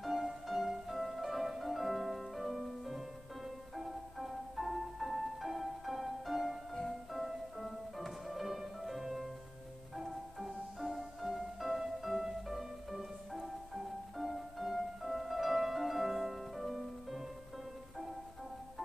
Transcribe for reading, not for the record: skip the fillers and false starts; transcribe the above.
(no speech)